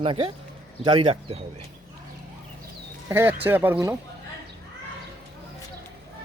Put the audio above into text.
আপনাকে জারি রাখতে হবে। দেখা যাচ্ছে ব্যাপারগুলো।